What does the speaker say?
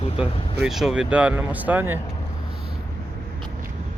Скутер прийшов в ідеальному стані.